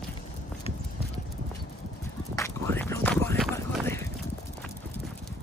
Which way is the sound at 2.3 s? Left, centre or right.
Centre.